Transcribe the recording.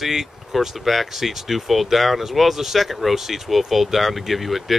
Seat. Of course, the back seats do fold down, as well as the second row seats will fold down to give you additional.